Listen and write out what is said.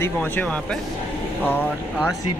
पहुँचे वहाँ पे और आज सी।